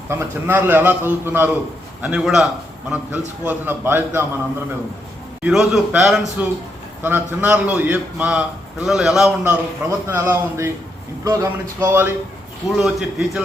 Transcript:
తమ చిన్నారులు ఎలా చదువుతున్నారు అని కూడా మనం తెలుసుకోవాల్సిన బాధ్యత మన అందరి మీద ఉంది. ఈరోజు పేరెంట్స్ తన చిన్నారులు మా పిల్లలు ఎలా ఉన్నారు, ప్రవర్తన ఎలా ఉంది ఇంట్లో గమనించుకోవాలి. స్కూల్లో వచ్చే టీచర్లు.